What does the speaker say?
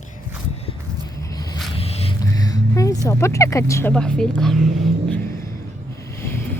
No i co, poczekać trzeba chwilkę.